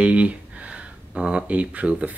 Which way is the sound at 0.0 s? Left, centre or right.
Right.